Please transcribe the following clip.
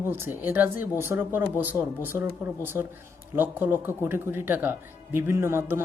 বলছে, এরা যে বছরের পর বছর, বছরের পর বছর লক্ষ লক্ষ কোটি কোটি টাকা বিভিন্ন মাধ্যমে।